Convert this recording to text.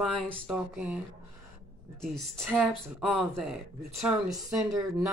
Spying, stalking, these taps and all that. Return to sender.